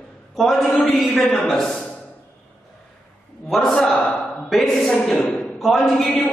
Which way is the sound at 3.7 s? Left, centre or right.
Centre.